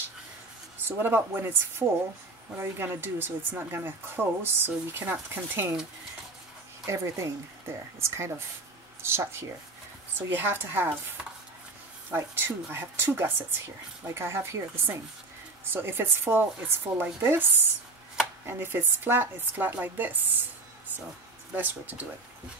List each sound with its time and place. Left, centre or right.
0.7 s speech: right
6.9 s speech: right
12.2 s speech: right
21.5 s speech: right